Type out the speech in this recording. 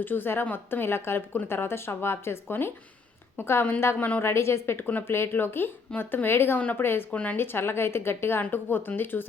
చూసారా, మొత్తం ఇలా కలుపుకున్న తర్వాత స్టవ్ ఆఫ్ చేసుకొని ఒక ఇందాక మనం రెడీ చేసి పెట్టుకున్న ప్లేట్లోకి మొత్తం వేడిగా ఉన్నప్పుడు వేసుకోండి. చల్లగా అయితే గట్టిగా అంటుకుపోతుంది. చూసారా.